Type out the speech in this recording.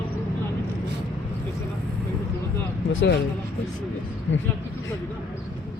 बस.